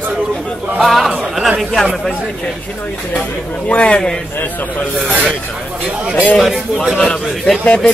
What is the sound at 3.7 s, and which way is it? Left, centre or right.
Speech, centre.